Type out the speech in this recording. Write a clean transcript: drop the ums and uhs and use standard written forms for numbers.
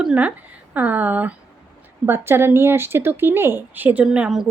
না, বাচ্চারা নিয়ে আসছে তো কিনে, সেজন্য আমগুলো।